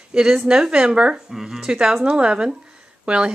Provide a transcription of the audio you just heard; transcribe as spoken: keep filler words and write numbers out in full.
It is November Mm-hmm. two thousand eleven. We only